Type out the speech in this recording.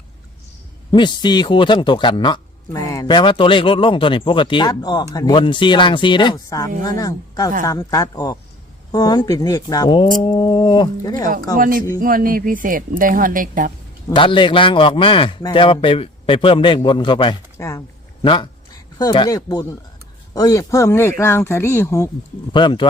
มีสี่คู่ทั้งตัวกันเนาะ แม่น แปลว่าตัวเลขลดลงตัวนี้ปกติ ตัดออกคันนี้ บนสี่ล่างสี่เด้ 93นะนั่ง93ตัดออก เพราะมันเป็นเลขดับ โอ้ จะได้เอา งวดนี้ 94 งวดนี้พิเศษได้ฮอดเลขดับ ตัดเลขล่างออกมา แม่น แต่ว่าไปเพิ่มเลขบนเข้าไป จ้า เนาะ เพิ่มเลขบนเอ้ยเพิ่มเลขล่างทะลี่หก เพิ่มตัว